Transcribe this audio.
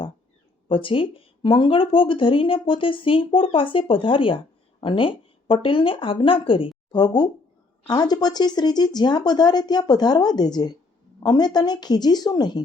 પછી મંગળભોગ ધરીને પોતે સિંહપોળ પાસે પધાર્યા અને પટેલને આજ્ઞા કરી, ભગુ, આજ પછી શ્રીજી જ્યાં પધારે ત્યાં પધારવા દેજે, અમે તને ખીજીશું નહીં.